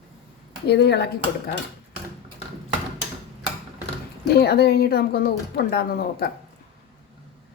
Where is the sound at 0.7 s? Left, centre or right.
Left.